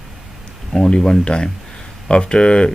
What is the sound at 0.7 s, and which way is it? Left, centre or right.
Speech, centre.